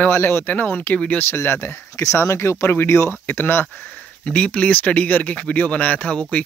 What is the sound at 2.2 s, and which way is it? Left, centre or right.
Speech, left.